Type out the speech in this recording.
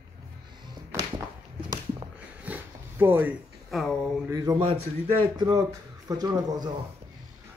Poi il romanzo di Death Note. Facciamo una cosa.